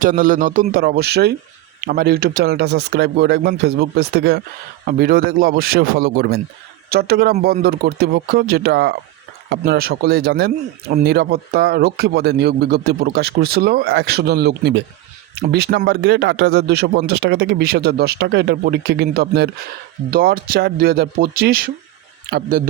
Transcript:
চ্যানেলে নতুন, তারা অবশ্যই আমার ইউটিউব চ্যানেলটা সাবস্ক্রাইব করে রাখবেন। ফেসবুক পেজ থেকে ভিডিও দেখলে অবশ্যই ফলো করবেন। চট্টগ্রাম বন্দর কর্তৃপক্ষ, যেটা আপনারা সকলেই জানেন, নিরাপত্তা রক্ষী পদে নিয়োগ বিজ্ঞপ্তি প্রকাশ করছিল, 100 জন লোক নিবে। 20 নাম্বার গ্রেড, 18,250 টাকা থেকে 20,010 টাকা। এটার পরীক্ষা কিন্তু আপনার 10/4/2025 আপনার।